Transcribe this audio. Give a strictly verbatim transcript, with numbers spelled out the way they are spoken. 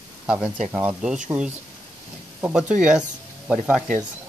Having taken out those screws for about two years, but the fact is,